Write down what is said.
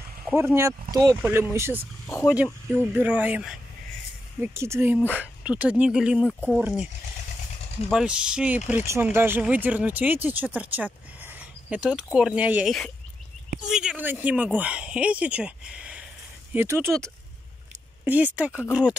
Корни от тополя мы сейчас ходим и убираем. Выкидываем их. Тут одни голимые корни. Большие, причем даже выдернуть. Видите, что торчат? Это вот корни, а я их выдернуть не могу. Видите, что? И тут вот весь так огород.